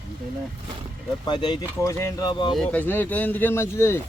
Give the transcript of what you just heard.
రేపు 10 అయితే కోసేయండి రా బాబు. ఎందుకని మంచిది.